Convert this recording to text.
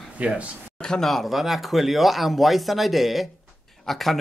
Yes. Caernarfon a chwilio am waith yn ei de, a.